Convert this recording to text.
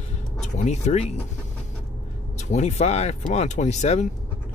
23, 25, come on, 27.